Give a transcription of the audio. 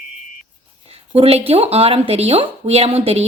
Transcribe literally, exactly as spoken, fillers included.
உருளைக்கும் ஆரம் தெரியும், உயரமும் தெரியும்.